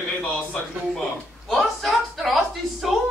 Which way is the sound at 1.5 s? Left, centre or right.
Centre.